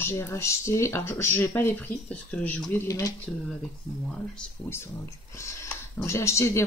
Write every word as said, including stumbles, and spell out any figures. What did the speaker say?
J'ai racheté, alors j'ai pas les prix parce que j'ai oublié de les mettre avec moi, je sais pas où ils sont rendus. Donc j'ai acheté des